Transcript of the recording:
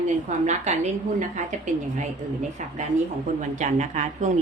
เงินความรักการเล่นหุ้นนะคะ จะเป็นอย่างไรเอ่ยในสัปดาห์นี้ของคนวันจันทร์นะคะ ช่วงนี้